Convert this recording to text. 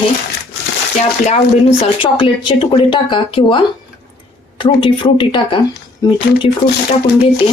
ते आपल्या आवडीनुसार चॉकलेटचे तुकडे टाका किंवा ट्रुटी फ्रुटी टाका. मी ट्रुटी फ्रुटी टाकून घेते.